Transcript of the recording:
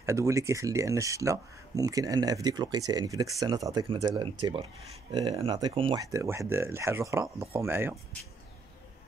هذا هو اللي كيخلي ان الشتله ممكن انها في ديك الوقيته، يعني في ديك السنة، تعطيك مثلا الثمار. نعطيكم واحد الحاجة أخرى، بقوا معايا.